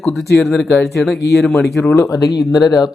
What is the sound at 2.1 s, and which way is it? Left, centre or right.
Speech, left.